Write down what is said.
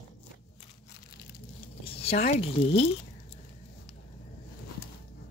Charlie?